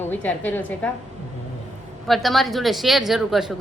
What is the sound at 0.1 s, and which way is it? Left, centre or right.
Speech, centre.